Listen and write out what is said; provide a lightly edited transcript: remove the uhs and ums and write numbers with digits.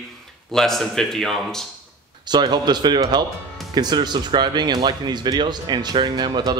less than 50 ohms. So I hope this video helped. Consider subscribing and liking these videos and sharing them with other